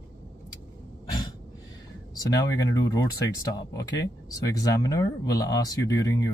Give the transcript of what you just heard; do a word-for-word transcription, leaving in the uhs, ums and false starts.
So now we're gonna do roadside stop. Okay, so examiner will ask you during your